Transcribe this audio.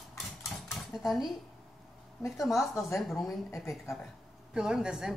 Dhe tani me këtë masë do zëmë brumin e petkave. Fillojmë dhe zëmë.